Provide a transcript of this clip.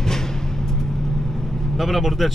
Dobra, mordeczki.